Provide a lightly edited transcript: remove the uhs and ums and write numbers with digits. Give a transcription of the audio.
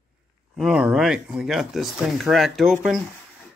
All right, we got this thing cracked open.